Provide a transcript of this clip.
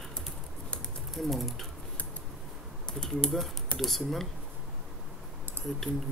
amount. It will be the decimal. 18.